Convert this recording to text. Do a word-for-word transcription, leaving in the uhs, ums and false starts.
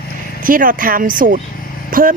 ที่เราทำสูตรเพิ่ม